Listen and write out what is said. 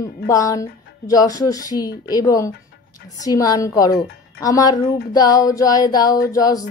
বান, যশস্বী এবং শ্রীমান করো। আমার রূপ দাও, জয় দাও, যশ।